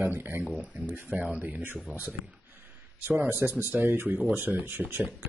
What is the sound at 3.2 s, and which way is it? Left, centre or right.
Speech, right.